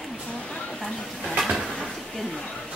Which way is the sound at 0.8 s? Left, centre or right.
Centre.